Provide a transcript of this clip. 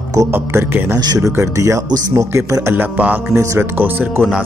को अबतर कहना शुरू कर दिया। उस मौके पर अल्लाह पाक ने सूरत कौसर को।